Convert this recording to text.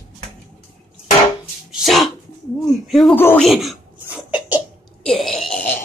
So, here we go again.